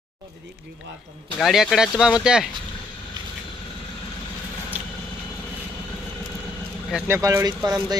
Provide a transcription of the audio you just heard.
ಗಾಡಿ ಆ ಕಡೆ ಹಚ್ಚ ಬಾ ಮತ್ತೆ. ಎಷ್ಟನೇ ಪಾಳಿ ಉಳಿತಪ್ಪ ನಮ್ದು?